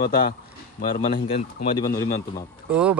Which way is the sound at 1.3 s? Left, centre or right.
Centre.